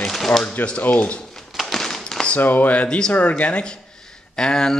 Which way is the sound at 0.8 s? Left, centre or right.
Left.